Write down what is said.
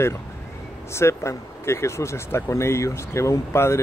Sepan que Jesús está con ellos, que va un Padre.